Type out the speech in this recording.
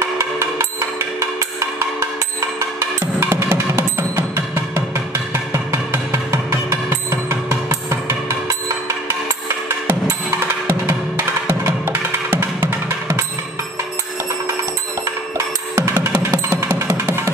(no speech)